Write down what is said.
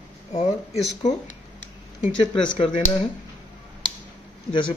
और इसको नीचे प्रेस कर देना है, जैसे।